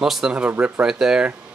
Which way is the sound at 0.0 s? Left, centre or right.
Centre.